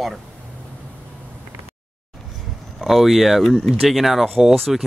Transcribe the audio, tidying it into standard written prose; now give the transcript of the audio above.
Water. Oh yeah, we're digging out a hole so we can